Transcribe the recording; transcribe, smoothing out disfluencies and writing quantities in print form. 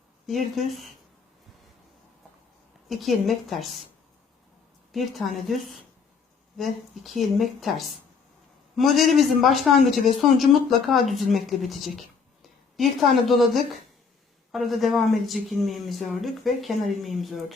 Bir düz, iki ilmek ters. Bir tane düz ve iki ilmek ters. Modelimizin başlangıcı ve sonucu mutlaka düz ilmekle bitecek. Bir tane doladık. Arada devam edecek ilmeğimizi ördük ve kenar ilmeğimizi ördük.